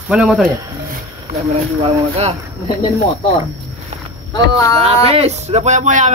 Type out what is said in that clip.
Mana motornya? Udah menang jual motor. Jadi motor. Telat. Habis, udah poya-poya.